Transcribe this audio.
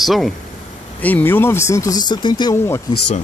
Em 1971 aqui em Santos.